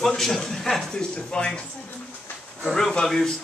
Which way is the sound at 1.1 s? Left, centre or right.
Centre.